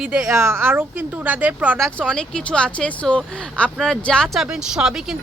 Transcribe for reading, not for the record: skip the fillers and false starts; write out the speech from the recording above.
আরও কিন্তু ওনাদের প্রোডাক্টস অনেক কিছু আছে। সো আপনারা যা চাবেন সবই কিন্তু।